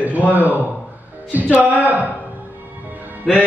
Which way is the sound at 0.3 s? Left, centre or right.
Right.